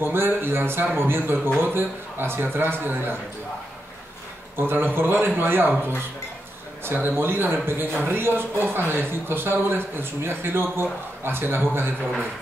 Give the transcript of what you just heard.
Comer y danzar moviendo el cogote hacia atrás y adelante. Contra los cordones no hay autos. Se arremolinan en pequeños ríos hojas de distintos árboles en su viaje loco hacia las bocas de tormenta.